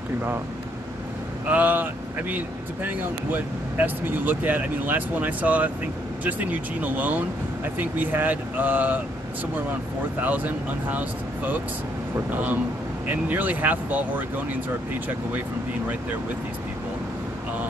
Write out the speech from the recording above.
About? I mean, depending on what estimate you look at, I mean, the last one I saw, I think just in Eugene alone, I think we had somewhere around 4,000 unhoused folks. 4,000. And nearly half of all Oregonians are a paycheck away from being right there with these people.